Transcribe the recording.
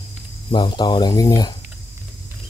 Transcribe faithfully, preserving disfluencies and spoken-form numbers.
Bao to đang biết nữa.